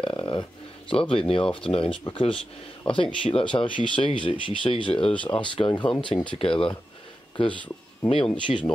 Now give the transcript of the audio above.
It's lovely in the afternoons because I think that's how she sees it. She sees it as us going hunting together. Because she's